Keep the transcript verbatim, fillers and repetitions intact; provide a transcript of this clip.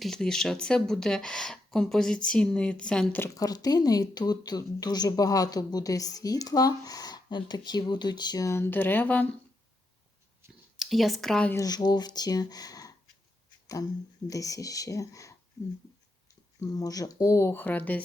Світліше. Це буде композиційний центр картини, і тут дуже багато буде світла, такі будуть дерева яскраві, жовті, там десь ще, може, охра, десь.